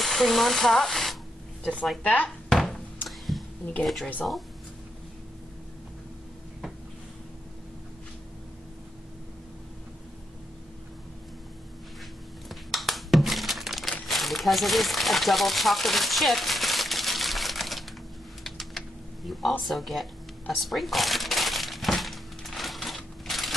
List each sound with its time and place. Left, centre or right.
0.0 s speech: centre
2.2 s chopping: centre
3.1 s a sound: centre
3.8 s speech: centre
12.4 s crumpling: centre
18.4 s typing: centre
19.6 s shuffling cards: centre